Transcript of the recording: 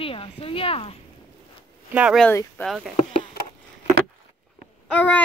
So yeah. Not really, but okay. Alright.